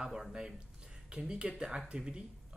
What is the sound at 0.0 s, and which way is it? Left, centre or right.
Speech, centre.